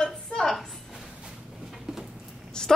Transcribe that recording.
It sucks. Stop.